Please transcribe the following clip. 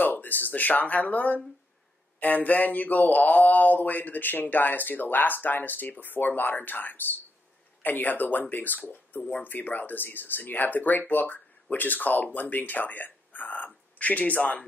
So this is the Shanghan Lun, and then you go all the way into the Qing Dynasty, the last dynasty before modern times, and you have the Wenbing School, the warm febrile diseases, and you have the great book, which is called Wenbing Tiaobian, Treatise on